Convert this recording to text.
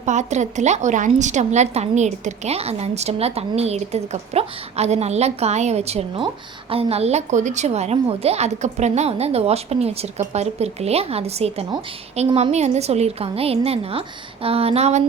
பாத்திரத்தில் ஒரு 5 டம்ளர் தண்ணி எடுத்திருக்கேன். அந்த 5 டம்ளர் தண்ணி எடுத்ததுக்கப்புறம் அதை நல்லா காய வச்சிடணும். அது நல்லா கொதித்து வரும்போது அதுக்கப்புறம் தான் வந்து அந்த வாஷ் பண்ணி வச்சுருக்க பருப்பு இருக்கு இல்லையா, அதை சேர்த்தணும். எங்கள் மம்மி வந்து சொல்லியிருக்காங்க என்னென்னா, நான் வந்து.